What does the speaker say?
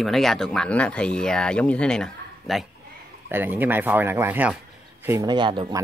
Mà nó ra tược mạnh á, thì giống như thế này nè. Đây, đây là những cái mai phôi nè các bạn thấy không? Khi mà nó ra được mạnh.